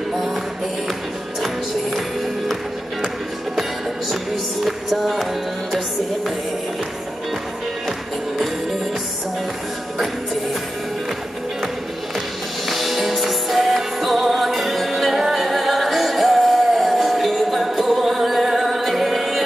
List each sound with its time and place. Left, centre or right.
1.4 s music: centre
4.6 s music: centre
12.6 s music: centre